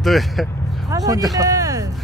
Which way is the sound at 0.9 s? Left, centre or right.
Centre.